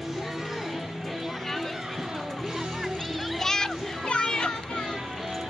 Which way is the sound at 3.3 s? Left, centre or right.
Centre.